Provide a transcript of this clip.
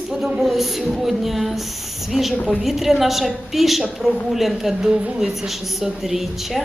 Сподобалось сьогодні свіже повітря, наша піша прогулянка до вулиці 600-річчя.